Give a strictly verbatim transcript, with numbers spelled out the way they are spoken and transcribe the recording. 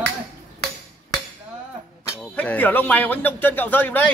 Ok. Hết tiểu lông mày vẫn đông chân cạo rơi vào đây.